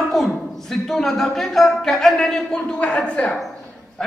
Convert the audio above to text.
أقول 60 دقيقة كأنني قلت واحد ساعة.